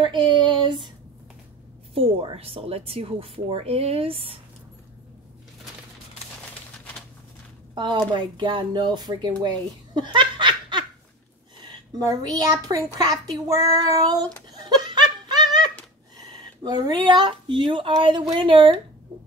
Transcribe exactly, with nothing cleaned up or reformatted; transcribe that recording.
Is four. So let's see who four is. Oh my God, no freaking way. Maria Print Crafty World. Maria, you are the winner.